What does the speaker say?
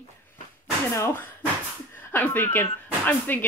You know, I'm thinking.